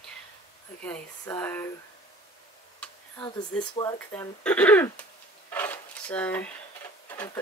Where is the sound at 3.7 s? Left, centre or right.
Centre.